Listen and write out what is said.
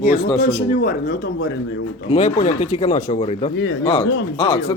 Ось наша Не, ну то еще не нова. вареное, вот там вареное. Вот там. Ну я поняв, ти тільки почав варити, да? Ні, вон А, це.